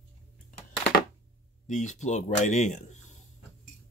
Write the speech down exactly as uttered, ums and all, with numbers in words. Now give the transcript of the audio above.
These plug right in.